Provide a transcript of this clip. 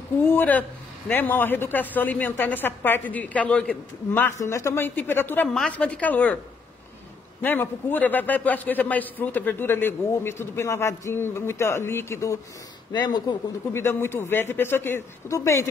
Procura, né, uma reeducação alimentar nessa parte de calor máximo. Nós estamos em temperatura máxima de calor. Né, irmã? Procura, vai para as coisas mais fruta, verdura, legumes, tudo bem lavadinho, muito líquido, né, comida muito velha. Tem pessoa que, tudo bem, tem